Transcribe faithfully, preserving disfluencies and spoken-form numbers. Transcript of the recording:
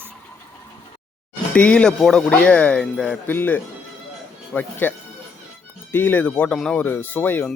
டீயில் போடக்கூடிய இந்த பில்லு வைக்க, டீயில் இது போட்டோம்னா ஒரு சுவை வந்து.